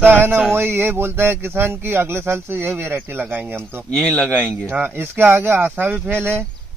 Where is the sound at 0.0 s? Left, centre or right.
Right.